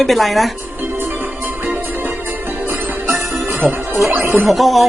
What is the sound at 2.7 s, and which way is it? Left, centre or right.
Music, right.